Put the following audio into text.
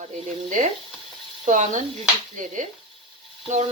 Elimde soğanın cücükleri. Normal.